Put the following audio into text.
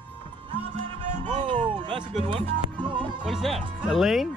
Whoa, that's a good one. What is that? A leen?